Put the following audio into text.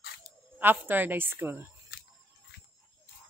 After the school.